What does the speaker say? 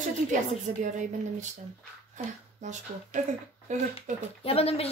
Jeszcze ten piasek zabiorę i będę mieć ten. Na szkło. Ja będę mieć.